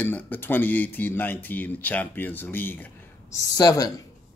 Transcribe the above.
The 2018-19 Champions League. 7.